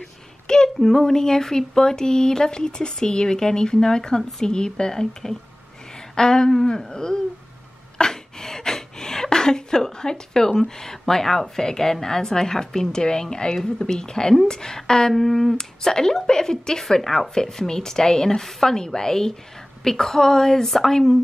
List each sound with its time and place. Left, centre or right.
0.7 s speech: centre
5.9 s a sound: centre
6.9 s speech: centre
15.5 s speech: centre